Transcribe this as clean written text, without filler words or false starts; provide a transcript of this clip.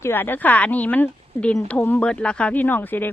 เจือเด้อค่ะ อันนี้มันดินถมเบิดละค่ะพี่น้องสิได้